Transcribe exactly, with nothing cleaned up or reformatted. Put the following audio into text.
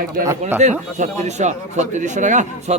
এক, দুই, আড়াই, পনেরো তিন, ছত্রিশশো, ছত্রিশশো টাকা।